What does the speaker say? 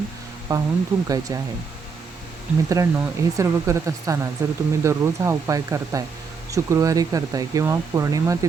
पाहून थुंकायचे आहे. मित्रांनो, हे सर्व करत असताना जर तुम्ही दररोज हा उपाय करताय, शुक्रवारी करताय किंवा पौर्णिमा.